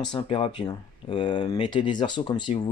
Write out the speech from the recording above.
Simple et rapide, hein. Mettez des arceaux comme si vous